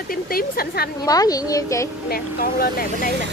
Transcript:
Tím tím xanh xanh. Bó gì nhiêu chị? Nè, con lên nè, bên đây nè.